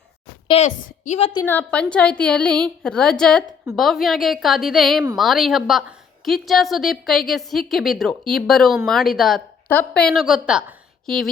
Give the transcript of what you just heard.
S, ಇವತ್ತಿನ ಪಂಚಾಯಿತಿಯಲ್ಲಿ ರಜತ್ ಭವ್ಯಗೆ ಕಾದಿದೆ ಮಾರಿ ಹಬ್ಬ. ಕಿಚ್ಚ ಸುದೀಪ್ ಕೈಗೆ ಸಿಕ್ಕಿ ಬಿದ್ರು. ಇಬ್ಬರು ಮಾಡಿದ ತಪ್ಪೇನು ಗೊತ್ತಾ? ಈ.